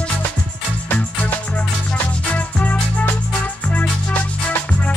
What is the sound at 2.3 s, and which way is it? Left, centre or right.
Music, left.